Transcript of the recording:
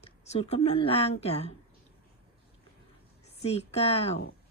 สูตรคำนวณล่างจ้ะ 49